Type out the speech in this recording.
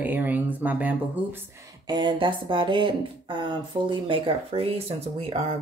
Earrings, my bamboo hoops, and that's about it. Fully makeup free since we are